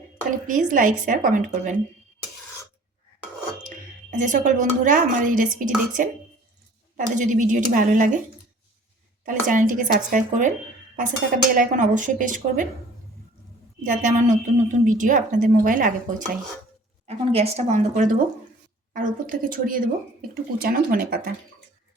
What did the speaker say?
তাহলে please like, share, comment করবেন। যে সকল বন্ধুরা আমার এই রেসিপিটি দেখছেন, তাদের যদি ভিডিওটি ভালো লাগে তাহলে চ্যানেলটিকে সাবস্ক্রাইব করবেন, পাশে থাকা বেল আইকন অবশ্যই প্রেস করবেন, যাতে আমার নতুন নতুন ভিডিও আপনাদের মোবাইল আগে পৌঁছায়। এখন গ্যাসটা বন্ধ করে দেবো আর উপর থেকে ছড়িয়ে দেবো একটু কুচানো ধনে পাতা।